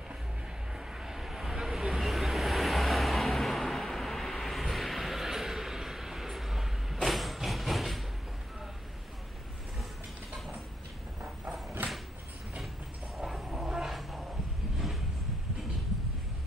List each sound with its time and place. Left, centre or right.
0.7 s vehicle: centre
11.8 s a sound: right
13.2 s train: centre